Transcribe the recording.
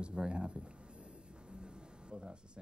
Very happy. Both has the same.